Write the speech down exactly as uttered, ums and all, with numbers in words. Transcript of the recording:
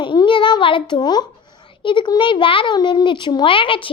இங்கே தான் வளர்த்தோம். இதுக்கு முன்னாடி வேறு ஒன்று இருந்துச்சு, மொயகச்சி.